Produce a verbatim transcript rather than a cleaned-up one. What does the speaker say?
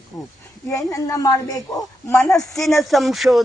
ಏನನ್ನ ಮಾಡಬೇಕು? ಮನಸ್ಸಿನ ಸಂಶೋಧನೆ.